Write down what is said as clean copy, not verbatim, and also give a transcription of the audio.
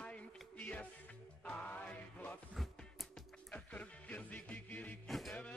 Yes, I bluff.